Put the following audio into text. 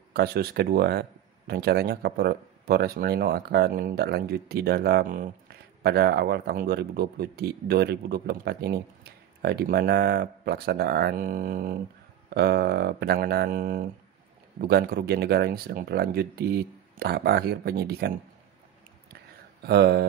Kasus kedua, rencananya Kapolres Malino akan menindaklanjuti pada awal tahun 2024 ini, di mana pelaksanaan penanganan dugaan kerugian negara ini sedang berlanjut di tahap akhir penyidikan.